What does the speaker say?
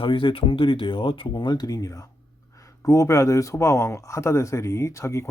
다윗의 종들이 되어 조공을 드리니라. 르홉의 아들 소바왕 하닷에셀이 자기